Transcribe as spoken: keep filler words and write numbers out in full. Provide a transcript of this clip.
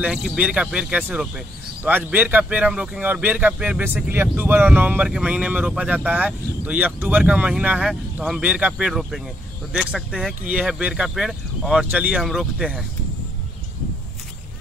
हैं कि बेर का पेड़ कैसे रोपें। तो आज बेर का पेड़ हम रोकेंगे और बेर का पेड़ बेसिकली अक्टूबर और नवंबर के महीने में रोपा जाता है। तो ये अक्टूबर का महीना है तो हम बेर का पेड़ रोपेंगे। तो देख सकते हैं कि ये है बेर का पेड़ और चलिए हम रोकते हैं।